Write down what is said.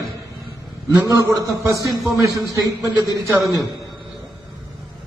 നിങ്ങൾ കൊടുത്ത first information statement തിരിച്ചറിഞ്ഞ്.